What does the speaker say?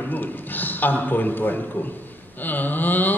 Moon. Ang poin-poinku.